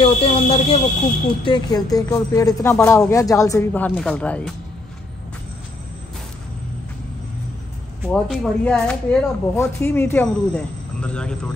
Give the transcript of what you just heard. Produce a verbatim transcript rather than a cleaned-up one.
होते हैं अंदर के, वो खूब कूदते हैं, खेलते हैं, क्योंकि पेड़ इतना बड़ा हो गया, जाल से भी बाहर निकल रहा है। ये बहुत ही बढ़िया है पेड़ और बहुत ही मीठे अमरूद हैं। अंदर जाके तोड़।